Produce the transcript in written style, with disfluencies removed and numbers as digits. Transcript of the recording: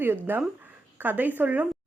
யுத்தம், கதை சொல்லும்.